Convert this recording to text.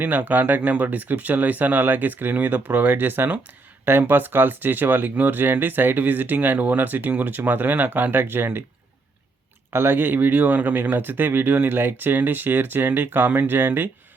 నా contact number డిస్క్రిప్షన్లో ఇస్తాను, అలాగే స్క్రీన్ మీద ప్రొవైడ్ చేశాను. టైంపాస్ కాల్స్ చేసే వాళ్ళు ఇగ్నోర్ చేయండి. Site visiting and owner sitting గురించి మాత్రమే నాకు కాంటాక్ట్ చేయండి. అలాగే ఈ వీడియో కనుక మీకు నచ్చితే వీడియోని లైక్ చేయండి, షేర్ చేయండి, కామెంట్ చేయండి.